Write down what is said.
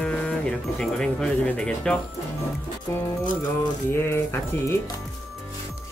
이렇게 뱅글뱅글 돌려주면 되겠죠? 또 여기에 같이.